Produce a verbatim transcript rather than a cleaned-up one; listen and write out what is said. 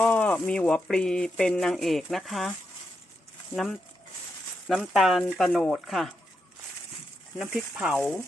ก็มีหัวปลีเป็นนางเอกนะคะ น้ำ น้ำตาลตะโนดค่ะ น้ำพริกเผา